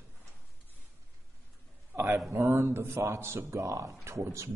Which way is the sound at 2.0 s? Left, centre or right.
Right.